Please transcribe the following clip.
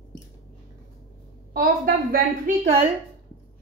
Of the ventricle.